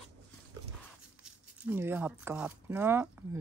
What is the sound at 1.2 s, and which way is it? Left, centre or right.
Speech, centre.